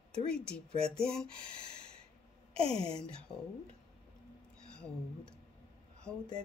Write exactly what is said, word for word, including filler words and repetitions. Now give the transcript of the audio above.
Three, deep breath in and hold, hold, hold that.